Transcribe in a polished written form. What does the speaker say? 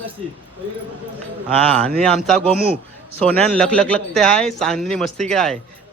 हा, आणि आमचा गोमू सोन्यान लक लक लकते आहे, चांदणी मस्ती काय आहे.